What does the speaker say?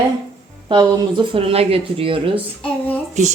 Tavuğumuzu fırına götürüyoruz. Evet.